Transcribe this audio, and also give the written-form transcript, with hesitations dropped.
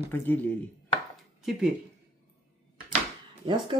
Поделили. Теперь я скажу.